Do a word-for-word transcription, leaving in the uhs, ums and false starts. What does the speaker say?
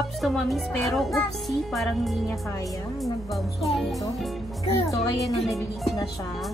To, mamis, pero oopsie, parang hindi niya kaya. Nag-bounce off dito. Dito, ayan o, nag-leak na siya.